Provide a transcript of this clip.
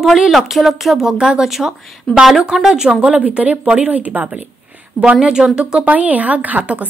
ଭଳି ଲକ୍ଷ ଲକ୍ଷ ଭଙ୍ଗା ଗଛ ବାଲୁଖଣ୍ଡ ଜଙ୍ଗଲ ଭିତରେ ପଡ଼ି ରହିଥିବା ବେଳେ ବନ୍ୟଜନ୍ତୁଙ୍କ ପାଇଁ ଏହା ଘାତକ।